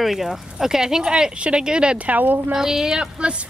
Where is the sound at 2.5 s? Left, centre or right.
Centre.